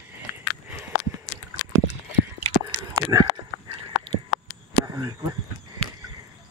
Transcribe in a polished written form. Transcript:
Yan na. Umikot.